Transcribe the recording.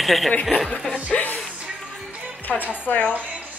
잘 잤어요?